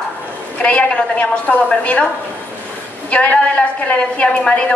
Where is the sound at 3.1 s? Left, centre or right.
Left.